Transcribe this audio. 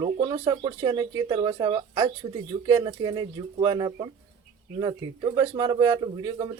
લોકોનો સપોર્ટ છે અને ચૈતર વસાવા આજ સુધી ઝૂક્યા નથી અને ઝૂકવાના પણ નથી. તો બસ મારા ભાઈ, આટલો વિડીયો ગમે.